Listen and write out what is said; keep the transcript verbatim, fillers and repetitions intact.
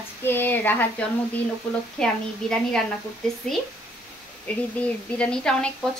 আজকে রাহার জন্মদিন উপলক্ষে আমি বিরিয়ানি রান্না করতেছি। রিদির বিরিয়ানিটা অনেক পছন্দ।